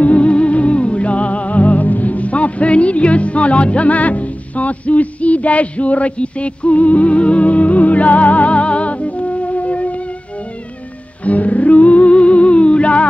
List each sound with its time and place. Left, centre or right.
0.0 s music: left
11.2 s music: left